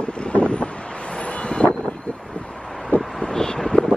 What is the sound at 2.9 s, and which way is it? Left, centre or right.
Vehicle, left.